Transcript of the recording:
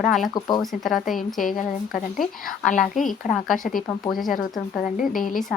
అలా కుప్ప పోసిన తర్వాత ఏం చేయగలం కదండి. అలాగే ఇక్కడ ఆకాశ దీపం పూజ జరుగుతుంటుందండి డైలీ.